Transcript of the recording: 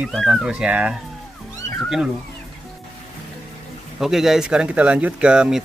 Tonton terus ya. Masukin dulu. Oke guys, sekarang kita lanjut ke mie.